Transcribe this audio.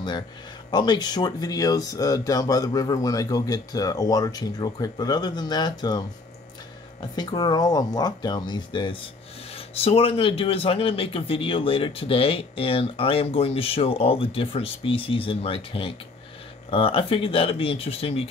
There. I'll make short videos down by the river when I go get a water change real quick. But other than that, I think we're all on lockdown these days. So what I'm going to do is I'm going to make a video later today, and I am going to show all the different species in my tank. I figured that'd be interesting because